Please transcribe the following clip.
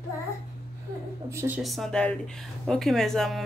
Ap chèche sandal li. Ok, mes amours.